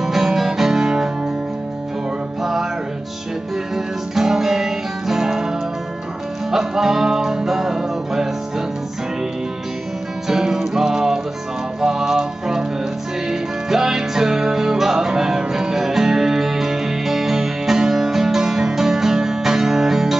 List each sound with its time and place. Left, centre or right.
0.0 s music: centre
3.7 s music: centre
6.5 s music: centre
10.2 s music: centre